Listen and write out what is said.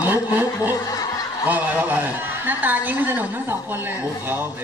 มุกมุกมุก ว่าไปว่าไป หน้าตานี้มีสนมทั้งสองคนเลย มุกเขา